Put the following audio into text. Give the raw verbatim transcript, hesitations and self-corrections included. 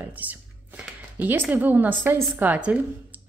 Если вы у нас соискатель,